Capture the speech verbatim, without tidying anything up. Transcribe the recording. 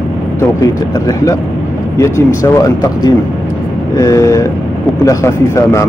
توقيت الرحلة. يتم سواء تقديم أكلة خفيفة مع.